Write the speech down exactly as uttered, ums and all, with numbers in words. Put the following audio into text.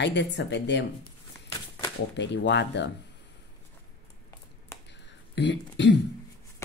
Haideți să vedem o perioadă.